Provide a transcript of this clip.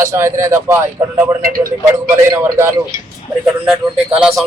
రాష్ట్రం అయితేనే తప్ప ఇక్కడ ఉండబడినటువంటి బడుగు బలహీన వర్గాలు, మరి ఇక్కడ ఉన్నటువంటి కళా